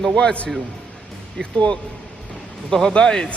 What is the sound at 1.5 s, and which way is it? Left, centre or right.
A man's voice, left.